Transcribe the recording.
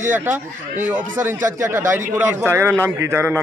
একটা এই অফিসার ইনচার্জকে একটা ডায়েরি করে আসবো। জায়গাটার নাম কি? জায়গাটার নাম?